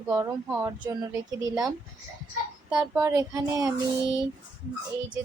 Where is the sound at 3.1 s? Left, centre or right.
Centre.